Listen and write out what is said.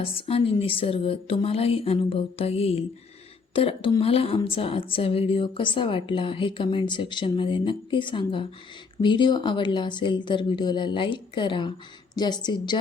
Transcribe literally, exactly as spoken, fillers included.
आणि निसर्ग तुम्हालाही अनुभवता येईल. तर तुम्हाला आमचा आजचा व्हिडिओ कसा वाटला हे कमेंट सेक्शनमध्ये नक्की सांगा. व्हिडिओ आवडला असेल तर व्हिडिओला लाईक करा, जास्तीत जास्त.